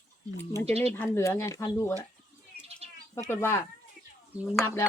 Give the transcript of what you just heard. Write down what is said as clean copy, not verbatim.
มันจะได้พันเหลือไงพันลูกอะ ปรากฏว่า มันนับแล้ว